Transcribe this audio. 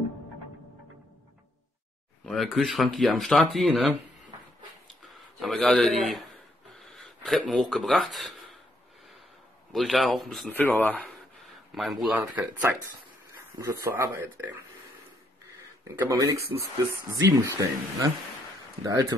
Neuer Kühlschrank hier am Start, hier, ne? Haben wir gerade die Treppen hochgebracht. Wollte ich leider auch ein bisschen filmen, aber mein Bruder hat keine Zeit. Muss jetzt zur Arbeit, ey. Den kann man wenigstens bis 7 stellen, ne? Der alte